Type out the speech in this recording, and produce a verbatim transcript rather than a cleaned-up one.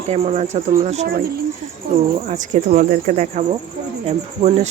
কেমন আছো তোমরা সবাই? তো আজকে তোমাদেরকে দেখাবো ভুবনেশ্বর।